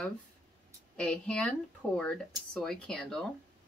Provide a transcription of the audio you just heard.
A hand-poured soy candle.